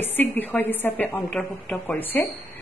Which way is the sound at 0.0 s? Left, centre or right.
Left.